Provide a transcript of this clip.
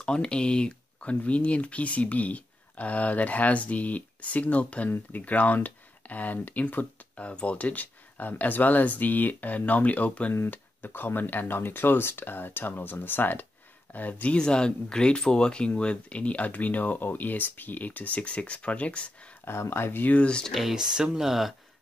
On a convenient PCB that has the signal pin, the ground and input voltage, as well as the normally opened, the common and normally closed terminals on the side. These are great for working with any Arduino or ESP8266 projects. I've used a similar